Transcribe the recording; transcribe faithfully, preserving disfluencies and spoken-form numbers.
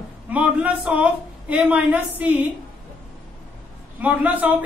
Modulus of A minus C, modulus of.